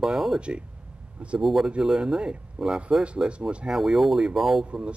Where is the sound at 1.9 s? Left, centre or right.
Centre.